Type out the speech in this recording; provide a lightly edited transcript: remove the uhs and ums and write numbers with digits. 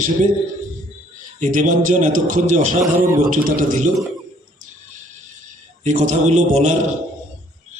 হিসেবে এই দেবাঞ্জন এতক্ষণ যে অসাধারণ বক্তৃতাটা দিল, এই কথাগুলো বলার।